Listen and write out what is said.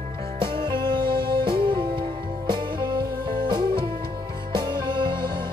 (no speech)